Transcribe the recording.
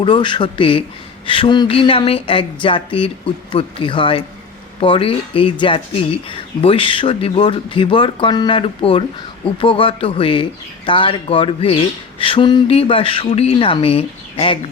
ঔরস হতে শুঙ্গী নামে এক জাতির উৎপত্তি হয়। পরে এই জাতি বৈশ্য ধীবর কন্যার উপর উপগত হয়ে তার গর্ভে শুন্ডি বা সুরি নামে এক।